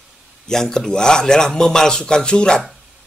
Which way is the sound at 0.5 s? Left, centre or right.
Centre.